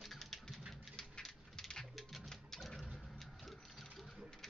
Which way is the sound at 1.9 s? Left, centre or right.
Centre.